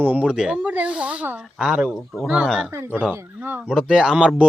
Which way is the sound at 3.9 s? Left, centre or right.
Centre.